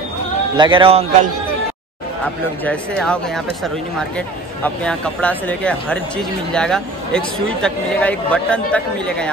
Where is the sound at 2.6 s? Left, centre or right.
Centre.